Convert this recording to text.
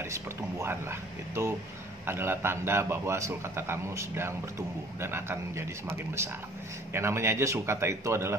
Garis pertumbuhan lah. Itu adalah tanda bahwa sulcata kamu sedang bertumbuh dan akan menjadi semakin besar. Ya namanya aja sulcata itu adalah